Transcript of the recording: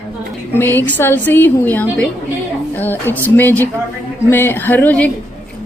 मैं एक साल से ही हूँ यहाँ पे। It's magic. मैं हर रोज एक।